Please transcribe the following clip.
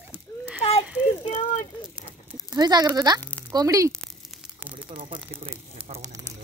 होय सागर दादा, कोंबडी. कोंबडी परवा परती करू, परवा नाही.